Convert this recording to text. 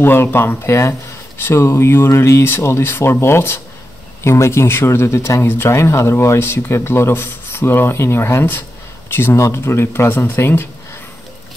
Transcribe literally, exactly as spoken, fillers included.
Fuel pump, yeah. So you release all these four bolts, you're making sure that the tank is dry, otherwise you get a lot of fuel in your hands, which is not really pleasant thing.